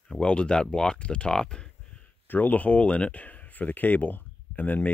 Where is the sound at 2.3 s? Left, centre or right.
Left.